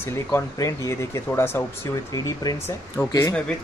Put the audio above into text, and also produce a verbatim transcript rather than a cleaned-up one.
Silicon print, ये देखिए थोड़ा सा उपसी हुई three D prints है। Okay. इसमें विद।